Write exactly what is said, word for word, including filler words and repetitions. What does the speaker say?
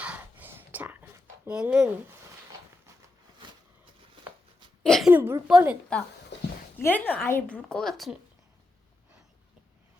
자, 얘는 얘는 물 뻔했다. 얘는 아예 물 것 같은.